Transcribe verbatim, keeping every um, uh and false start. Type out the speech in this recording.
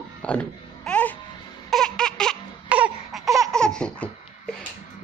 Aduh.